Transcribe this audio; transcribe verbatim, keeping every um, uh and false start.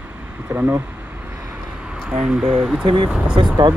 मित्रांनो. अँड इथे मी असं स्टॉप.